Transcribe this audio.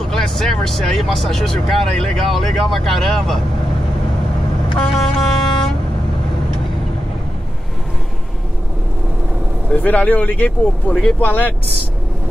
Glass Service aí, Massachusetts, o cara aí, legal, legal pra caramba. Vocês viram ali, eu liguei pro Alex.